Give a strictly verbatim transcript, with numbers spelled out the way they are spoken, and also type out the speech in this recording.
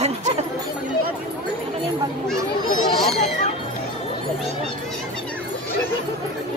Ano yung bag mo?